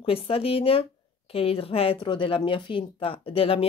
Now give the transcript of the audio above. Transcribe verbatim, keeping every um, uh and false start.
Questa linea che è il retro della mia finta, della mia.